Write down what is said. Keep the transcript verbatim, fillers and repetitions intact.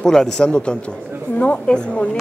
Polarizando tanto. No es moneda.